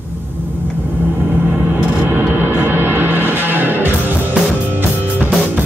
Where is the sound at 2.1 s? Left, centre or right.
Right.